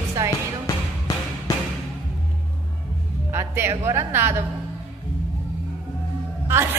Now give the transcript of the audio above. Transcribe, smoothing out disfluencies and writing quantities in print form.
Saindo. Até agora nada.